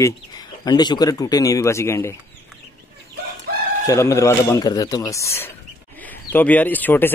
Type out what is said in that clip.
अंडे शुक्र है टूटे नहीं, अभी बच गए अंडे। चलो मैं दरवाज़ा बंद कर देता हूँ बस। तो अब यार इस छोटे से।